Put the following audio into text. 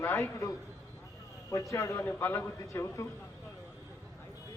నాయకుడు వచ్చాడు అని బల్లగుద్ది చెబుతూ.